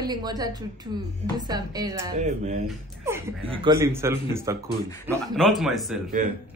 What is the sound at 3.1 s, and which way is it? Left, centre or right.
Speech, centre.